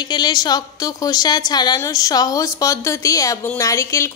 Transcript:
নারিকেলের শক্ত খোসা ছাড়ানোর সহজ পদ্ধতি এবং নারিকেল।